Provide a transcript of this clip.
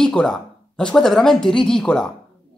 Ridicola, una squadra veramente ridicola.